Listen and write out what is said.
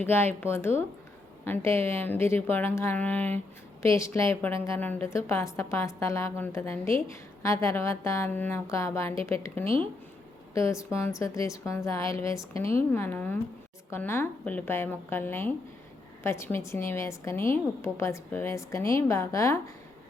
అయిపోదు, అంటే విరిగిపోవడం కానీ పేస్ట్లో అయిపోవడం కానీ ఉండదు. పాస్తా పాస్తా లాగా ఉంటుందండి. ఆ తర్వాత ఒక బాండి పెట్టుకుని 2 spoons 3 spoons oil వేసుకుని మనం వేసుకున్న ఉల్లిపాయ ముక్కల్ని పచ్చిమిర్చిని వేసుకుని ఉప్పు పసుపు వేసుకుని బాగా.